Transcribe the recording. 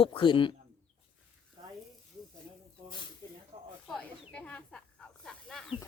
บขึ้น ข่อยสิไปหาสระเขาสระหน้า